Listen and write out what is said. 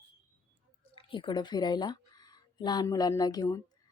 इकडं फिरायला लहान मुलांना घेऊन.